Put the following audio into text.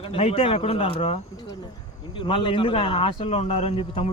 Night time ఎక్కడ ఉంటారు? మళ్ళీ ఎందుకు ఆయన హాస్టల్లో ఉన్నారు అని చెప్పి తమ్ముడు.